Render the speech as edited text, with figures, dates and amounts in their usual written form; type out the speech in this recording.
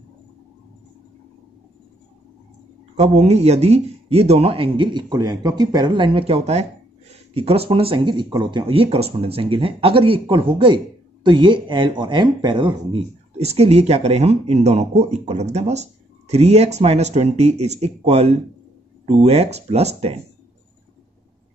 कब होंगी? यदि ये दोनों एंगल इक्वल हो जाएंगे, क्योंकि पैरेलल लाइन में क्या होता है कि correspondence angle equal होते हैं और ये करस्पॉन्डेंस एंगल है। अगर ये इक्वल हो गए तो ये L और M parallel होंगी। तो इसके लिए क्या करें, हम इन दोनों को इक्वल रख दें बस। 3x minus 20 is equal 2x plus 10।